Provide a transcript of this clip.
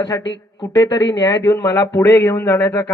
साठी कुठेतरी न्याय देऊन मला पुढे घेऊन जाण्याचं.